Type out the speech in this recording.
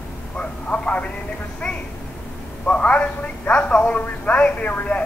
But I probably didn't even see it. But honestly, that's the only reason I ain't been reacting.